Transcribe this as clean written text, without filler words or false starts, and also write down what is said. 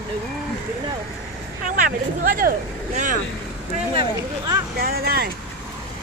Đứng đâu? Hai ông bà phải đứng giữa chứ. Nào. Hai ông bà phải đứng giữa. Đây đây đây.